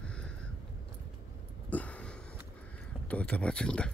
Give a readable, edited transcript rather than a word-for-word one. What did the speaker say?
또 덮어진다.